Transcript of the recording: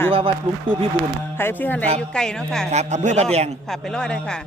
รือว่าวัดหลวงปู่พิบูล ใครที่ท่านใดอยู่ใกล้เนาะค่ะ ครับอำเภอบ้านแดง ค่ะไปรอได้ค่ะ